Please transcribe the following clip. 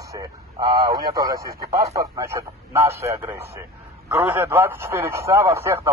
А у меня тоже российский паспорт, значит, нашей агрессии. Грузия 24 часа во всех.